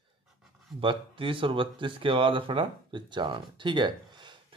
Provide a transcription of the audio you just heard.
32 और 32 के बाद अपना 95, ठीक है।